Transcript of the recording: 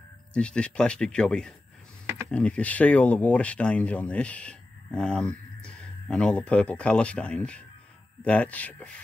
Is this plastic jobby. And if you see all the water stains on this, and all the purple colour stains, that's